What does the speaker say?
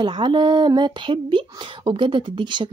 على ما تحبي، وبجد هتديكي شكل.